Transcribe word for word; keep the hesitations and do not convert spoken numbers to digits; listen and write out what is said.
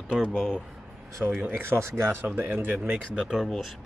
Turbo. So yung exhaust gas of the engine makes the turbo.